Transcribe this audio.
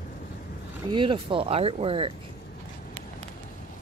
Beautiful artwork.